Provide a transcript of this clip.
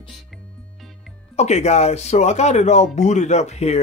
Okay guys, so I got it all booted up here.